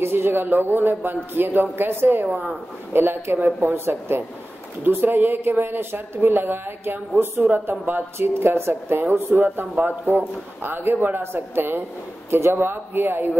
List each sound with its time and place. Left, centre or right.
0.0 s a woman's voice: right
2.2 s speech: right
2.9 s a woman's voice: right
4.8 s a woman's voice: right
7.7 s speech: right
8.2 s a woman's voice: right
9.6 s a woman's voice: right